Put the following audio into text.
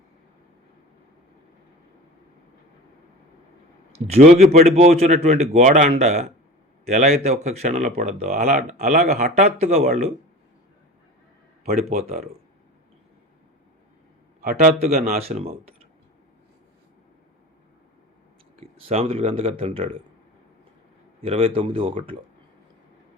జోగి పడిపోవచ్చున్నటువంటి గోడ అండ ఎలా అయితే ఒక్క క్షణంలో పడద్దో అలాగ హఠాత్తుగా వాళ్ళు పడిపోతారు, హఠాత్తుగా నాశనం అవుతారు. సామెతల గ్రంథకర్త అంటాడు 29:1.